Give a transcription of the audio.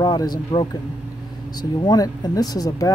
Rod isn't broken. So you want it, and this is about